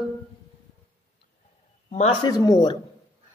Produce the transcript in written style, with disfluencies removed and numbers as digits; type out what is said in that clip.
Mass is more.